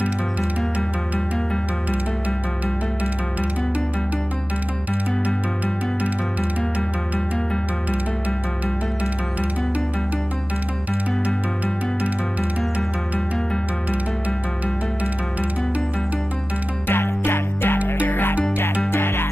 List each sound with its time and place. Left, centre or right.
16.8 s music: left